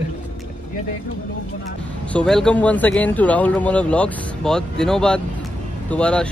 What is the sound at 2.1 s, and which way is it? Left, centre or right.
Speech, centre.